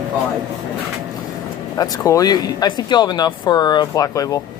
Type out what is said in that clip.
That's cool. I think you'll have enough for a black label.